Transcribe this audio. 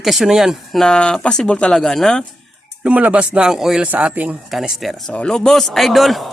Kasi na yan na possible talaga na lumalabas na ang oil sa ating canister. So, hello boss, idol.